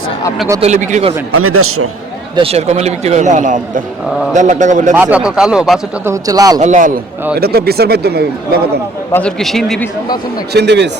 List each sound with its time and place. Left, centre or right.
0.3 s speech: centre
0.6 s a man's voice: right
1.3 s a man's voice: right
2.3 s a man's voice: right
4.9 s speech: centre
6.2 s speech: centre
6.6 s speech: right
9.1 s speech: centre
10.5 s speech: right